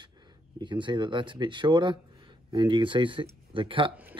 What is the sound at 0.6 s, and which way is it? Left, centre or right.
Speech, centre.